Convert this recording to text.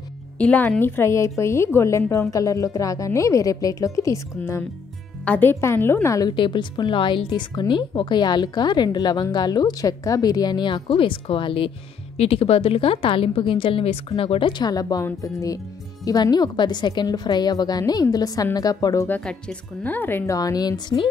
ఇలా అన్నీ ఫ్రై అయిపోయి గోల్డెన్ బ్రౌన్ కలర్లోకి రాగానే వేరే ప్లేట్లోకి తీసుకుందాం. అదే ప్యాన్లో 4 టేబుల్ స్పూన్ల ఆయిల్ తీసుకొని ఒక యాలుక, 2 లవంగాలు, చెక్క, బిర్యానీ ఆకు వేసుకోవాలి. వీటికి బదులుగా తాలింపు గింజల్ని వేసుకున్నా కూడా చాలా బాగుంటుంది. ఇవన్నీ ఒక 10 సెకండ్లు ఫ్రై అవ్వగానే ఇందులో సన్నగా పొడవుగా కట్ చేసుకున్న 2 ఆనియన్స్ని,